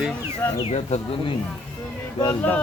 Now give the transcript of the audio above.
ব্যথার জন্যই।